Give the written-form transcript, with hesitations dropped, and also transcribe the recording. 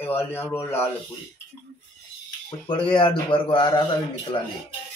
वाली रोड लाल है पूरी। कुछ पड़ गया यार, दोपहर को आ रहा था, अभी निकला नहीं।